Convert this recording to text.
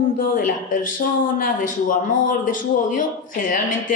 De las personas, de su amor, de su odio, generalmente.